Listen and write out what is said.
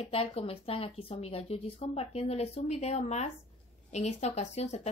¿Qué tal? ¿Cómo están? Aquí su amiga Yuyis compartiéndoles un video más. En esta ocasión se trata